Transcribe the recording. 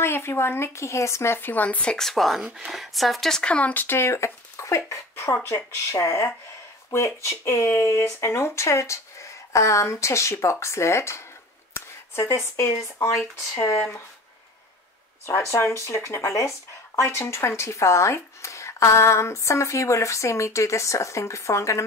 Hi everyone, Nikki here, Smurfy161. So I've just come on to do a quick project share, which is an altered tissue box lid. So this is item, sorry, I'm just looking at my list, item 25. Some of you will have seen me do this sort of thing before. I'm going to